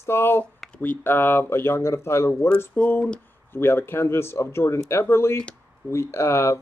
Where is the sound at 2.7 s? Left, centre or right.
Left.